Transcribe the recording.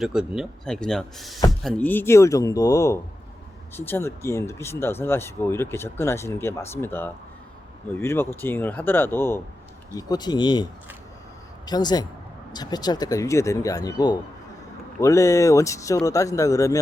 드렸거든요. 사실 그냥 한 2개월 정도 신차 느낌 느끼신다고 생각하시고 이렇게 접근하시는 게 맞습니다. 뭐 유리막 코팅을 하더라도 이 코팅이 평생 차 폐차할 때까지 유지가 되는 게 아니고, 원래 원칙적으로 따진다 그러면.